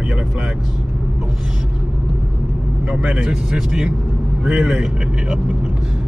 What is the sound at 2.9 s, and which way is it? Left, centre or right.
Speech, right.